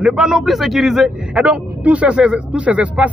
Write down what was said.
N'est pas non plus sécurisé. Et donc, tous ces espaces.